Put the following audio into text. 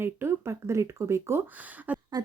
ಇಟ್ಟು ಪಕ್ಕದಲ್ಲಿ ಇಟ್ಕೋಬೇಕು.